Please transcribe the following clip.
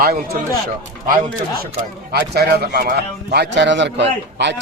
আয় 3900, আয় 3900 কয়, আয় 4000 মামা, আয় 4000 কয়, আয়।